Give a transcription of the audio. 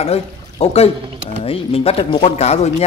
Ơi. Ok. Đấy, mình bắt được một con cá rồi nha.